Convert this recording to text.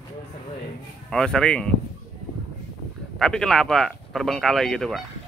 Sering. Oh, sering. Tapi kenapa terbengkalai gitu, Pak?